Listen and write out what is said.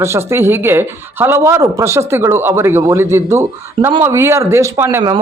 ಪ್ರಶಸ್ತಿ, ಹೀಗೆ ಹಲವಾರು ಪ್ರಶಸ್ತಿಗಳು ಅವರಿಗೆ ಒಲಿದಿದ್ದು, ನಮ್ಮ VR Deshpande.